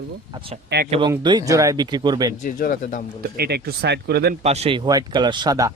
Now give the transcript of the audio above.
আচ্ছা, 1 এবং 2 জোড়ায় বিক্রি করবেন। জি, জোড়াতে দাম বলবো। এটা একটু সাইড করে দেন, পাশেই হোয়াইট কালার সাদা।